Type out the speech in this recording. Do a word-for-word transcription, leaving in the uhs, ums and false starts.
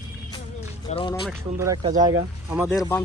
কারণ অনেক সুন্দর একটা জায়গা আমাদের।